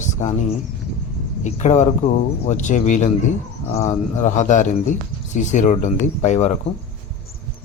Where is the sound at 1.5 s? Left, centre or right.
Left.